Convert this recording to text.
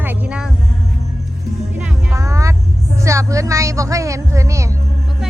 ให้พี่นาง พี่นาง ปาดเสื้อพื้นไหมบอกเคยเห็นพื้นนี่ บ่เคย